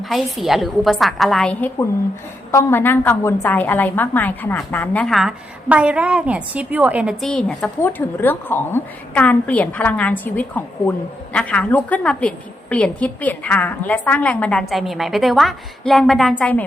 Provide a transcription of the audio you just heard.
ไพ่เสียหรืออุปสรรคอะไรให้คุณต้องมานั่งกังวลใจอะไรมากมายขนาดนั้นนะคะใบแรกเนี่ย Shift Your Energy เนี่ยจะพูดถึงเรื่องของการเปลี่ยนพลังงานชีวิตของคุณนะคะลุกขึ้นมาเปลี่ยนทิศเปลี่ยนทาง และสร้างแรงบันดาลใจใหม่ๆไปเลยว่าแรงบันดาลใจให